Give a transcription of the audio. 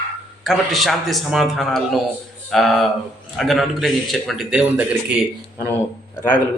కాబట్టి శాంతి సమాధానాలను అనుగ్రహించేటువంటి దేవుని దగ్గరికి మనం రాగలుగుతాం.